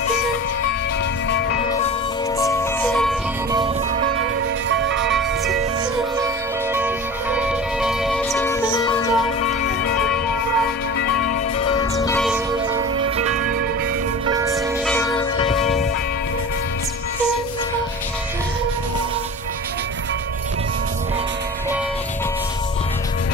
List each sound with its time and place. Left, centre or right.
2.3 s music: centre
4.6 s music: right
6.1 s music: centre
11.7 s music: centre
12.9 s music: right
14.2 s music: centre
14.5 s music: centre